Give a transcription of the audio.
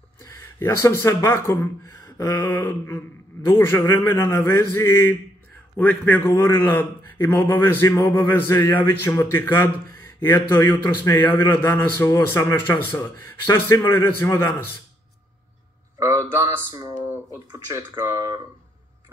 Ja sam sa bakom duže vremena na vezi i uvek mi je govorila ima obaveze, ima obaveze, javit ćemo ti kad. I eto, jutros mi je javila danas u 18 časova. Šta ste imali recimo danas? Danas smo od početka.